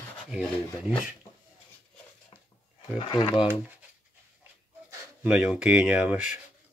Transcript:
Élőben is. Fölpróbálom. Nagyon kényelmes.